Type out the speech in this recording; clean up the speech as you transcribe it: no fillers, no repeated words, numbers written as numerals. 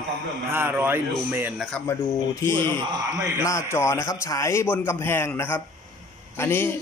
500 ลูเมนนะครับ มาดูที่ หน้าจอนะครับฉายบนกำแพงนะครับ อันนี้